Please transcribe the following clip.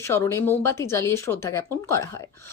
স্মরণে মোমবাতি জ্বালিয়ে শ্রদ্ধা জ্ঞাপন করা হয়।